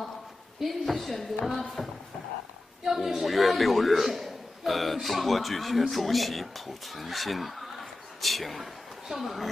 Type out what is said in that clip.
编辑选择。 5月6日，中国剧协主席濮存昕请。